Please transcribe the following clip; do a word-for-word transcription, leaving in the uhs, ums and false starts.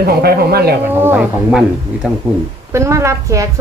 ของไผของมันแล้วบัด ของไผของมันอยู่ทั้งพุ่น เพิ่นมารับแขก